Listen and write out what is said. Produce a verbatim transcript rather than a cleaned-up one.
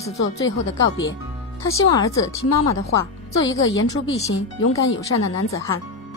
子做最后的告别。他希望儿子听妈妈的话，做一个言出必行、勇敢友善的男子汉。